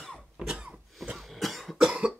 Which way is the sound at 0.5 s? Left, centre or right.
Centre.